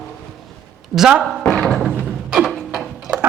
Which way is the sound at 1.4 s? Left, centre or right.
Centre.